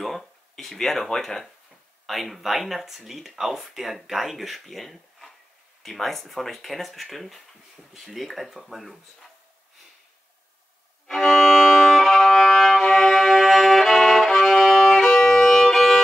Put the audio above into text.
Ich werde heute ein Weihnachtslied auf der Geige spielen. Die meisten von euch kennen es bestimmt. Ich lege einfach mal los.